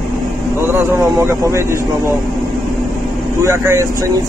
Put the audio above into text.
To od razu wam mogę powiedzieć, no bo tu jaka jest pszenica.